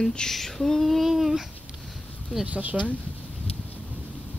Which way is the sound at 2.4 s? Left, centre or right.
Right.